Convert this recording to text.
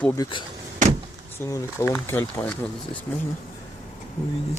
Побик. Сунули колонки Alpine. Вот здесь можно увидеть.